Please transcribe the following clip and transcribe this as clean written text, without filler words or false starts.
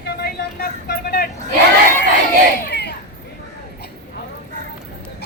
महिलांना परमनंट.